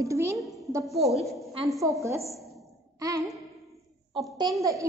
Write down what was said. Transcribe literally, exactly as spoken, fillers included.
Between the pole and focus and obtain the.